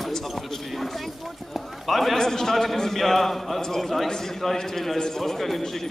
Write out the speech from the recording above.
Apfel steht. Beim ersten Start in diesem Jahr, also gleich siegreich, Trainer ist Wolfgang Nimczyk.